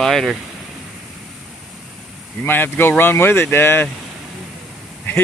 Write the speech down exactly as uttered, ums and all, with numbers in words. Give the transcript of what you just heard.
Spider. You might have to go run with it, Dad.